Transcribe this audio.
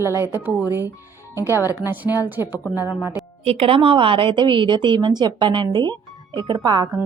పిల్లలైతే పూరి ఇంకా ఎవరికి నచ్చిన వాళ్ళు చెప్పుకున్నారనమాట. ఇక్కడ మా వారైతే వీడియో తీయమని చెప్పానండి. ఇక్కడ పాకం.